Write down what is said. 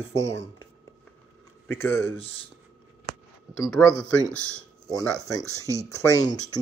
Informed, because the brother thinks, or not thinks, he claims to